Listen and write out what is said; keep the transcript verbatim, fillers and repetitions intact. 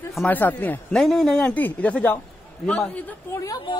हमारे साथ नहीं है। नहीं नहीं नहीं आंटी, इधर से जाओ। ये।